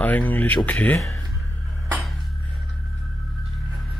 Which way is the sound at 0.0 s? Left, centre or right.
Left.